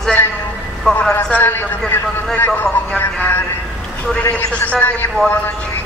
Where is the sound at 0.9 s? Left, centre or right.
Centre.